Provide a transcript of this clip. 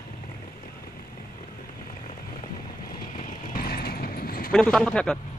ពេលខ្ញុំទូរស័ព្ទថតថ្ងៃកើត។